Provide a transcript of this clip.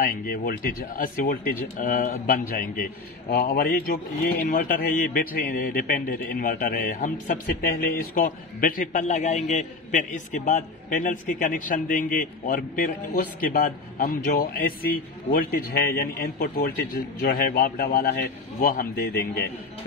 आएंगे, voltage 80 voltage बन जाएंगे। और ये जो ये इन्वर्टर है ये battery dependent inverter है। हम सबसे पहले इसको बैटरी पर लगाएंगे, फिर इसके बाद पैनल्स के कनेक्शन देंगे और फिर उसके बाद हम जो AC voltage है यानी इनपुट वोल्टेज जो है वापडा वाला है वो हम दे देंगे।